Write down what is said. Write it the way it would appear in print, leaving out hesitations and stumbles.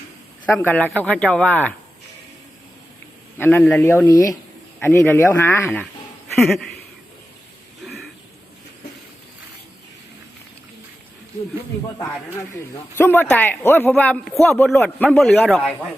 ซ้ำกันละครับเขาเจ้าว่า อันนั้นละเลี้ยวหนี อันนี้ละเลี้ยวหาหั่นน่ะ จืนชุดนี้บ่ตายนะ จืนเนาะ ซุมบ่ตาย โอ้ย ผมว่าคั่วบดโลด มันบ่เหลือดอก ตายค่อย